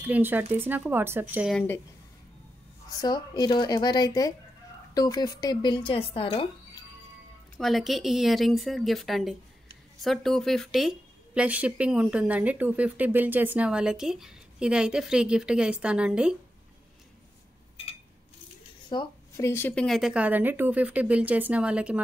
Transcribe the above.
Screen shot తీసి నాకు WhatsApp చేయండి. సో ఈరోజు ఎవరైతే 250 బిల్ చేస్తారో వాళ్ళకి ఈ ear rings gift అండి. So 250 plus shipping ఉంటుందండి. 250 బిల్ చేసిన వాళ్ళకి ఇది అయితే ఫ్రీ గిఫ్ట్గా ఇస్తానండి. So free shipping అయితే కాదండి, 250 బిల్ చేసిన వాళ్ళకి.